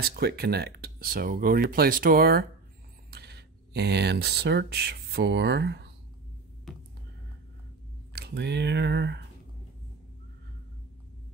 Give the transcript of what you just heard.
QuickConnect. So go to your Play Store and search for Clear.